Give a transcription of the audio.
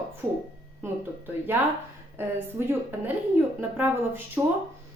Фу. Ну, тобто я свою енергію направила в що?